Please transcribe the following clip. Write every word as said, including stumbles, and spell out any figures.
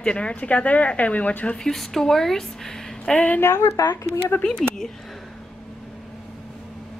Dinner together, and we went to a few stores, and now we're back and we have a B B.